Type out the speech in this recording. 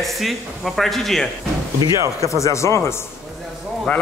Uma partidinha. O Miguel, quer fazer as honras? Fazer as honras? Vai.